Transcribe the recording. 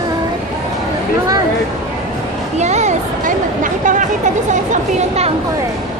Mga, yes! Ay, nakita nga kita doon sa isang pinuntahan ko eh.